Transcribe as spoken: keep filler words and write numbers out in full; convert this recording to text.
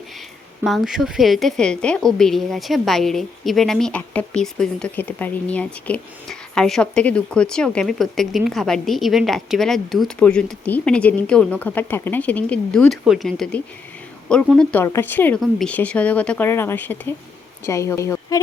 মাংস ফেলতে ফেলতে ও বেরিয়ে গেছে বাইরে। ইভেন আমি একটা পিস পর্যন্ত খেতে পারিনি আজকে। আর সব থেকে দুঃখ হচ্ছে ওকে আমি প্রত্যেক দিন খাবার দিই, ইভেন রাত্রিবেলা দুধ পর্যন্ত দিই, মানে যেদিনকে অন্য খাবার থাকে না সেদিনকে দুধ পর্যন্ত দিই। ওর কোনো দরকার ছিল এরকম বিশ্বাসঘাতকতা করার আমার সাথে? যাই হোক। আর।